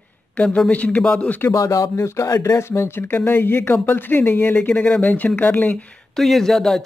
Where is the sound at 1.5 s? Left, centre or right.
Left.